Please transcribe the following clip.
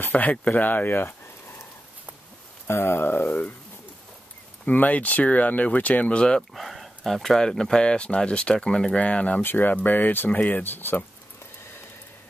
The fact that I made sure I knew which end was up. I've tried it in the past and I just stuck them in the ground. I'm sure I buried some heads. So.